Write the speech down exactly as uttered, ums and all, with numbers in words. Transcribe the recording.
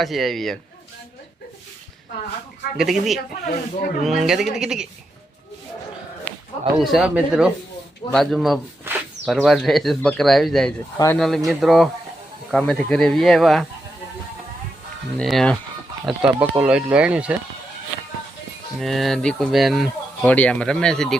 પાછી આવી એક. ગતિ ગતિ ગતિ ગતિ ગતિ. આવું છે મિત્રો, બાજુમાં ફરવા જાય છે, બકરા આવી જાય છે. ફાઇનલી મિત્રો, કામેથી ઘરે વી આવ્યા ને આ તો બકોલો એટલું આણ્યું છે ને દીકુબેન ઘોડિયામાં રમે છે.